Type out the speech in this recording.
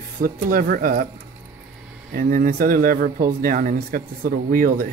Flip the lever up, and then this other lever pulls down, and it's got this little wheel that